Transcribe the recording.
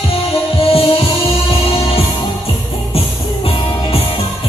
(no speech)